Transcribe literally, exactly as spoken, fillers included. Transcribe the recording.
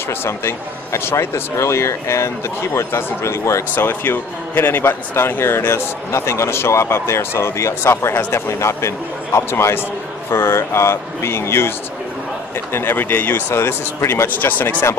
For something. I tried this earlier and the keyboard doesn't really work. So if you hit any buttons down here, there's nothing gonna show up up there. So the software has definitely not been optimized for uh, being used in everyday use. So this is pretty much just an example.